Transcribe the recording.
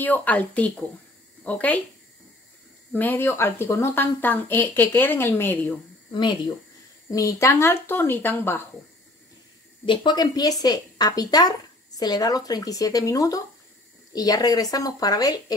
Altico, ¿ok? Medio altico, no tan, que quede en el medio, medio, ni tan alto ni tan bajo. Después que empiece a pitar, se le da los 37 minutos y ya regresamos para ver.